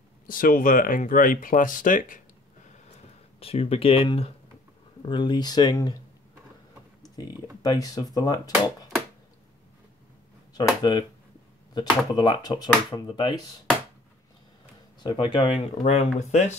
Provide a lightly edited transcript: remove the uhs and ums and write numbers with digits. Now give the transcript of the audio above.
Silver and grey plastic to begin releasing the base of the laptop. Sorry, the top of the laptop, sorry, from the base. So by going round with this,